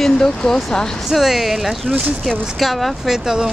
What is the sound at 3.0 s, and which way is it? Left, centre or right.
Speech, centre.